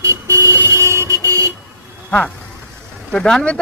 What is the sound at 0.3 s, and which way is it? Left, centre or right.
Vehicle, right.